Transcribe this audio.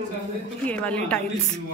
ये वाली टाइल्स।